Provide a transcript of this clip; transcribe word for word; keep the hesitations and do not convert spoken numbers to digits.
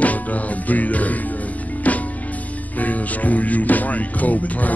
Down, be that. Man, screw you, four.